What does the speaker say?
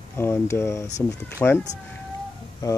On some of the plants.